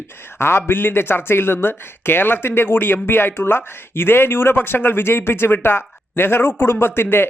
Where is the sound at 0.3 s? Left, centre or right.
Left.